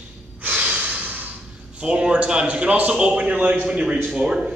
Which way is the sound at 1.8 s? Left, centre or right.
Right.